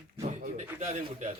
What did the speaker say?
ഇതാദ്യം കൂട്ടിയാ.